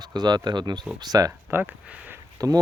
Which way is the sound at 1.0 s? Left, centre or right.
Right.